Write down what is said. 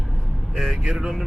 Geri döndüm.